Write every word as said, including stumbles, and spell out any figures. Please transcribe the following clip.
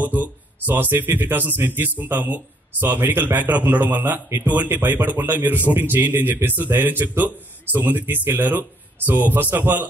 So ఆ safety precautions మేము తీసుకుంటాము. సో ఆ మెడికల్ బ్యాక్డ్రాప్ ఉండడం వలన ఎటువంటి భయపడకుండా మీరు షూటింగ్ చేయండి అని చెప్పేసి ధైర్యం చెప్తూ సో ముందుకు తీసుకెళ్లారు. So first of all.